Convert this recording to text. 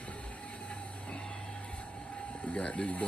Got this boy.